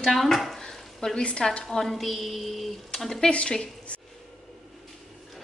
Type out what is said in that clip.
Down while we start on the pastry.